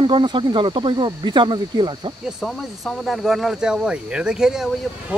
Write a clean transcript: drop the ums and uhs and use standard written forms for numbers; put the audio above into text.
गर्न सकिन्छ होला, तपाईँको विचारमा चाहिँ के लाग्छ? यो समस्या समाधान गर्नलाई चाहिँ अब हेर्दाखेरि अब यो।